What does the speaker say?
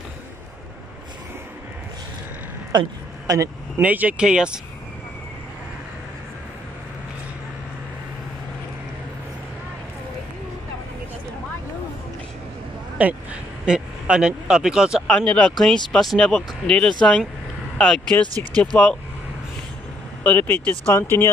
And major chaos. And because under the Queens Bus Network redesign, Q64 will be discontinued.